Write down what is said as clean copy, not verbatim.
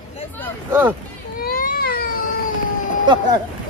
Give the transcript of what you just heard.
Let's go.